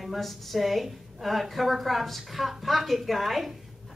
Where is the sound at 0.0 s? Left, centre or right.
Centre.